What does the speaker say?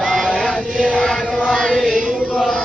यांचे आठवावे रूप.